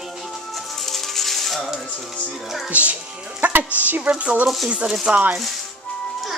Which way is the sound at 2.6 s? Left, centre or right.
Right.